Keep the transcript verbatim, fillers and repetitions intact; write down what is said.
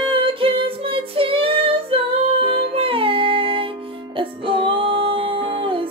Kiss my tears away as long as.